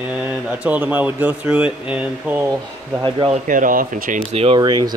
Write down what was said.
And I told him I would go through it and pull the hydraulic head off and change the O-rings.